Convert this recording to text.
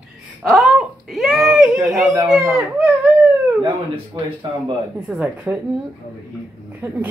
Oh, yay! He ate it! Woohoo! That one just squished, huh, bud? He says, I couldn't.